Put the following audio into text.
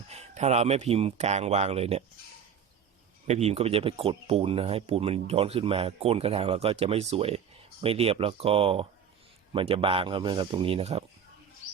ถ้าเราไม่พิมพ์กลางวางเลยเนี่ย แม่พิมพ์ก็จะไปกดปูนนะให้ปูนมันย้อนขึ้นมาก้นกระถางเราก็จะไม่สวยไม่เรียบแล้วก็ มันจะบางครับนะครับตรงนี้นะครับ